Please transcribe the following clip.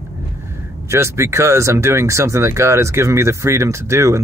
Just because I'm doing something that God has given me the freedom to do, and